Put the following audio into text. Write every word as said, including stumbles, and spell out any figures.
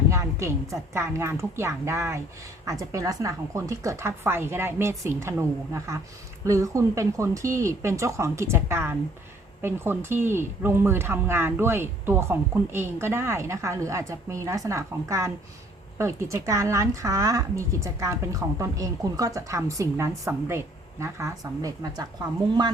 งานเก่งจัดการงานทุกอย่างได้ อาจจะเป็นลักษณะของคนที่เกิดธาตุไฟก็ได้เมษสิงห์ธนูนะคะ หรือคุณเป็นคนที่เป็นเจ้าของกิจการ เป็นคนที่ลงมือทำงานด้วยตัวของคุณเองก็ได้นะคะ หรืออาจจะมีลักษณะของการ เปิดกิจการร้านค้า มีกิจการเป็นของตนเอง คุณก็จะทำสิ่งนั้นสำเร็จนะคะสำเร็จมาจากความมุ่งมั่น